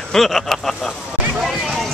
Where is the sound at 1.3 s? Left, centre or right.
Centre.